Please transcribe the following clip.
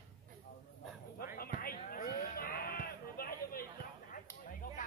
Mày. Mày.